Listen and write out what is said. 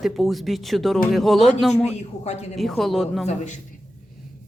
По узбіччю дороги, голодному На ніч ми їх у хаті не і можемо холодному. залишити.